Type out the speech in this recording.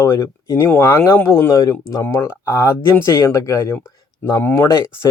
ഇനി വാങ്ങാൻ പോകുന്നവരും നമ്മൾ ആദ്യം ചെയ്യേണ്ട കാര്യം നമ്മുടെ.